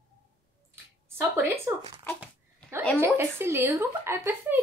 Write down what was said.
Só por isso? Não, gente, é muito. Esse livro é perfeito.